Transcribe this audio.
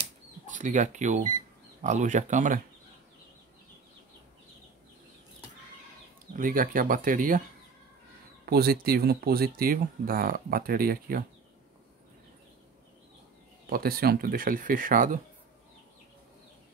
Desligar aqui a luz da câmera. Liga aqui a bateria. Positivo no positivo da bateria aqui, ó. Potenciômetro, deixa ele fechado.